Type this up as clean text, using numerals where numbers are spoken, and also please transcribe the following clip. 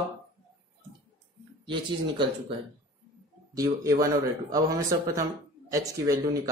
ये चीज निकल चुका है A1 और A2। अब हमें सर्वप्रथम h की वैल्यू निकाल।